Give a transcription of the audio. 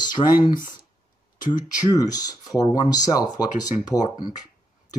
Strength to choose for oneself what is important. To